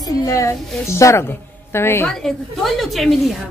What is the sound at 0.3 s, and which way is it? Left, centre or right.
A woman's voice, left.